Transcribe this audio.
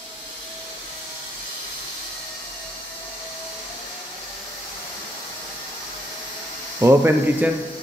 Open kitchen.